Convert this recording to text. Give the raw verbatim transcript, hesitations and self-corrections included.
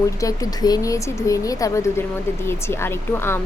মুড়িটা একটু ধুয়ে নিয়েছি, ধুয়ে নিয়ে তারপর দুধের মধ্যে দিয়েছি আর একটু আম।